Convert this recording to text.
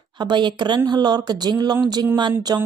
Haba ïakren halor ka jinglong jingman jong.